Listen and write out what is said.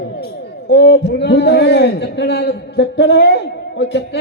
ओ फूला है, चक्कर। चक्कर है। ओ चक्कर।